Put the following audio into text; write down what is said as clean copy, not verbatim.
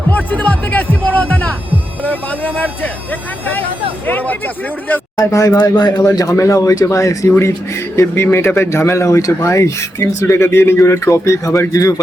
মুর্শিদাবাদ থেকে এসেছি, বড় থানা। ভাই ভাই ভাই ভাই, আবার ঝামেলা হয়েছে ভাই, সিউড়ির এফবি মেটআপের ঝামেলা হয়েছে ভাই। 300 টাকা দিয়ে নাকি ওরা ট্রফি খাবার কিছু।